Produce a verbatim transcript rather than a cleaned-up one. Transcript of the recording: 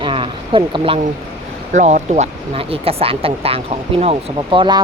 อ่าเพื่อนกำลัง รอตรวจนะเอกสารต่างๆ ของพี่น้องสปปลาว.